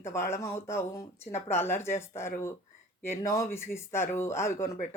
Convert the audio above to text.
వాళ్ళం అవుతాము. చిన్నప్పుడు అల్లరి చేస్తారు, ఎన్నో విసిగిస్తారు, అవి కొనిపెట్టు.